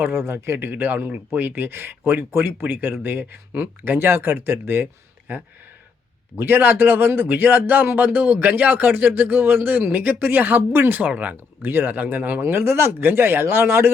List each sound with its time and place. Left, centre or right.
0.1 s a man's voice: right
6.3 s a man's voice: right
11.1 s speech: right
12.4 s a man's voice: right